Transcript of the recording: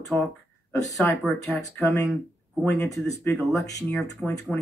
Talk of cyber attacks coming, going into this big election year of 2020.